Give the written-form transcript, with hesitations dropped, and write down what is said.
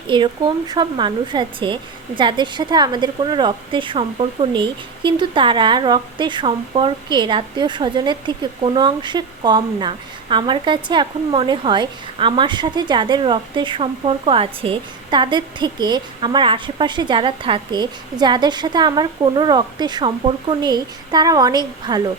এরকম সব মানুষ আছে যাদের সাথে আমাদের কোনো রক্তের সম্পর্ক নেই, কিন্তু তারা রক্তের সম্পর্কের আত্মীয় স্বজনের থেকে কোনো অংশে কম না। আমার কাছে এখন মনে হয় আমার সাথে যাদের রক্তের সম্পর্ক আছে তাদের থেকে আমার আশেপাশে যারা থাকে, যাদের সাথে আমার কোনো রক্তের সম্পর্ক নেই, তারা অনেক ভালো।